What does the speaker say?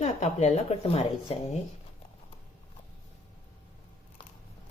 आता आपल्याला कट मारायचं आहे.